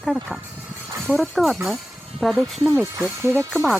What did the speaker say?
കടക്കാം. പുറത്തു വന്ന് പ്രദക്ഷിണം വെച്ച് കിഴക്ക് ഭാഗം.